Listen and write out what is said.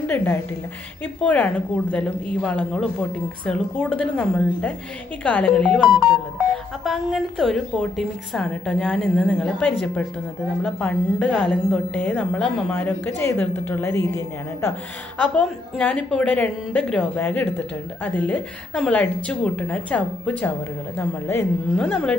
ഉണ്ടായിട്ടില്ല. ഇപ്പോഴാണ് കൂടുതലും ഈ വളങ്ങളും പോട്ടി മിക്സുകളും കൂടുതലും നമ്മളുടെ ഈ കാലങ്ങളിൽ വന്നിട്ടുള്ളത്. അപ്പം അങ്ങനത്തെ ഒരു പോട്ടി മിക്സാണ് കേട്ടോ ഞാൻ ഇന്ന് നിങ്ങളെ പരിചയപ്പെടുത്തുന്നത്. നമ്മളെ പണ്ട് കാലം തൊട്ടേ നമ്മളെ അമ്മമാരൊക്കെ ചെയ്തെടുത്തിട്ടുള്ള രീതി തന്നെയാണ് കേട്ടോ. അപ്പം ഞാനിപ്പോൾ ഇവിടെ 2 ഗ്രോ ബാഗ് എടുത്തിട്ടുണ്ട്. അതിൽ നമ്മൾ അടിച്ചു കൂട്ടുന്ന ചപ്പ് ചവറുകൾ നമ്മൾ എന്നും നമ്മൾ